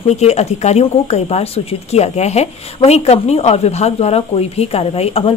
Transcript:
के अधिकारियों को कई बार सूचित किया गया है। वहीं कंपनी और विभाग द्वारा कोई भी कार्रवाई अमल।